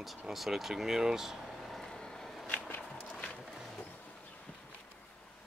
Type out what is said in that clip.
Also electric mirrors.